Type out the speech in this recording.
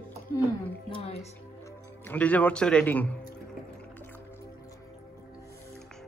Nice. This is what's your rating?